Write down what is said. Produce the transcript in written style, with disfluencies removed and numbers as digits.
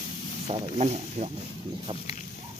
สาไว้มันแห้งพี่น้องเอ้ย นี่ครับ